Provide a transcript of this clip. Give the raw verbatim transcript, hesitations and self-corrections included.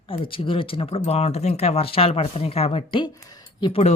అది చిగురు వచ్చినప్పుడు బాగుంటుంది. ఇంకా వర్షాలు పడుతున్నాయి కాబట్టి ఇప్పుడు.